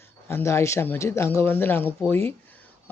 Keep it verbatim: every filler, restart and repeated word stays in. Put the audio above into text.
அந்த ஆயிஷா மஸ்ஜித். அங்கே வந்து நாங்கள் போய்.